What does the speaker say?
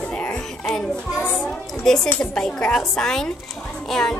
There, and this is a bike route sign, and